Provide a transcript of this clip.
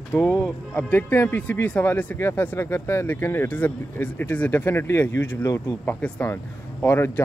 तो अब देखते हैं पीसीबी इस हवाले से क्या फ़ैसला करता है, लेकिन it is definitely a huge blow to Pakistan। और।